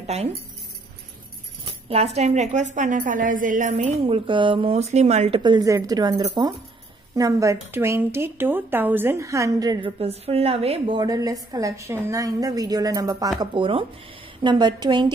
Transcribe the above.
Time last time request பண்ண colours எல்லாமே உங்களுக்கு மோஸ்ட்லி மல்டிபிள்ஸ் எடுத்துகிட்டு வந்திருக்கோம். Number 22,100 rupees. ஃபுல்லாகவே பார்டர்லெஸ் கலெக்ஷன் தான் இந்த வீடியோவில் நம்ம பார்க்க போகிறோம். நம்பர் 20.